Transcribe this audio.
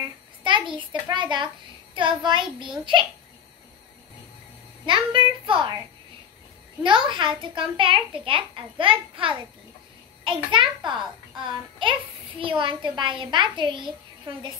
Studies the product to avoid being tricked. Number 4. Know how to compare to get a good quality. Example, if you want to buy a battery from the